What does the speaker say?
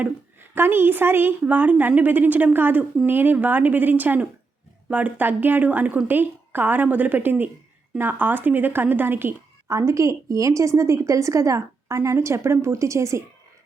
కానీ ఈసారి వాడు నన్ను బెదిరించడం కాదు, నేనే వాడిని బెదిరించాను. వాడు తగ్గాడు అనుకుంటే కారా మొదలుపెట్టింది నా ఆస్తి మీద కన్ను దానికి. అందుకే ఏం చేసిందో నీకు తెలుసు కదా అన్నాను చెప్పడం పూర్తి చేసి.